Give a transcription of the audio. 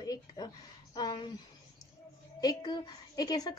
एक ऐसा।